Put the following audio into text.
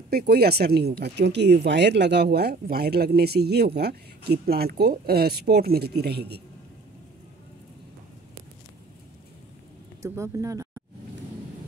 पे कोई असर नहीं होगा क्योंकि वायर लगा हुआ है। वायर लगने से ये होगा कि प्लांट को सपोर्ट मिलती रहेगी। सुबह बना।